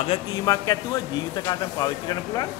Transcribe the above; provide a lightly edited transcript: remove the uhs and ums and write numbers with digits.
වගකීමක් ඇතුව ජීවිත කාලෙටම පාවිච්චි කරන්න පුළුවන්.